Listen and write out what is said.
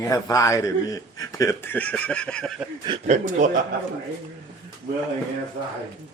แง่ทรายเดี๋ยวนี้เผ็ด เผ็ดทั่ว เมืองไอ้แง่ทราย